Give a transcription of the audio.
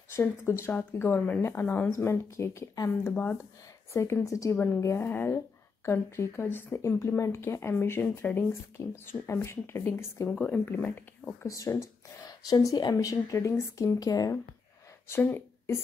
Students, Gujarat की government ने announcement किया कि अहमदाबाद सेकंड सिटी बन गया है कंट्री का जिसने इम्प्लीमेंट किया emission trading scheme. Student, emission trading scheme को इम्प्लीमेंट किया। Okay students, ये emission trading scheme क्या है? स्टूडेंट, इस